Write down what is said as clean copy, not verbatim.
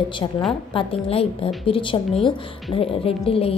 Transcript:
வச்சிடலாம். பார்த்தீங்களா, இப்போ பிரித்தோம்னையும் ரெண்டு லேயர்.